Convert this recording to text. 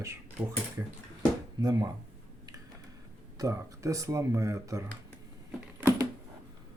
Похибки нема. Так, тесламетр.